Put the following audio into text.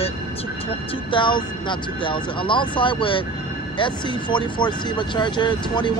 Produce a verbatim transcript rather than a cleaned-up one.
two thousand, not two thousand, alongside with S C forty-four Supercharger twenty-one.